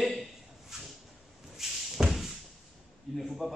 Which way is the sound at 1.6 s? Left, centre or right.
Centre.